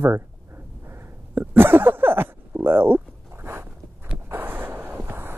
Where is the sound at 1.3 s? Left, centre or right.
Right.